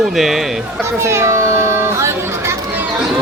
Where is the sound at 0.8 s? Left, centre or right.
Right.